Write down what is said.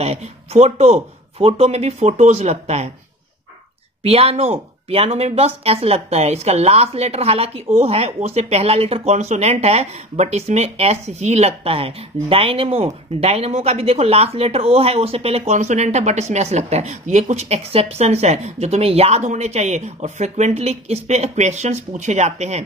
है। Photo, photo में भी फोटोज लगता है। पियानो, पियानो में भी बस एस लगता है। इसका लास्ट लेटर हालांकि ओ है, ओ से पहला लेटर कॉन्सोनेंट है, बट इसमें एस ही लगता है। डायनेमो, डायनेमो का भी देखो last letter O है, ओ से पहले कॉन्सोनेंट है, बट इसमें एस लगता है। ये कुछ एक्सेप्शंस है जो तुम्हें याद होने चाहिए और फ्रिक्वेंटली इस पे क्वेश्चंस पूछे जाते हैं।